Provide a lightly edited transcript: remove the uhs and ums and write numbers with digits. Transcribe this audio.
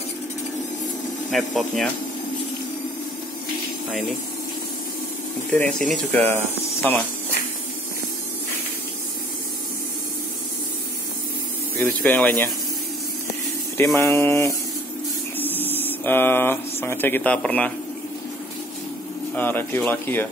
Netpotnya. Nah ini. Kemudian yang sini juga sama. Begitu juga yang lainnya. Jadi emang sengaja kita pernah review lagi ya.